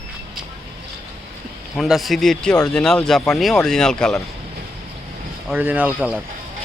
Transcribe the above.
Honda CD 80 original জাপানি, original colour, original colour.